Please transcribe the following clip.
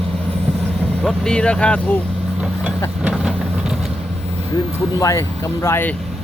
รถดีราคาถูก คืนทุนไวกำไร